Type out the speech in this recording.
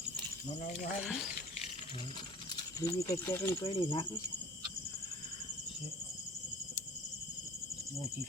બનાવવું સારું. બીજી કઈ ચટણી પડી નાખવી છે. બહુ.